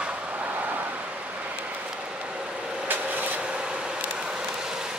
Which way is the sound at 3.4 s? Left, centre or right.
Right.